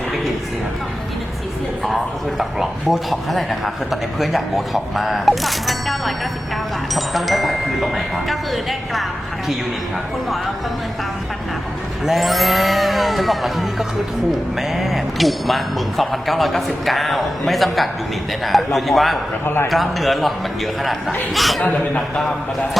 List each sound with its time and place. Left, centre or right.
2.4 s speech: centre
12.0 s speech: centre
21.3 s speech: centre
21.6 s a man's voice: left
22.1 s a man's voice: centre